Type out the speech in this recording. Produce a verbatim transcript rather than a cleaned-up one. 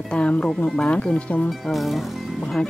តាមរូបនឹងបានគឺខ្ញុំបង្ហាញ។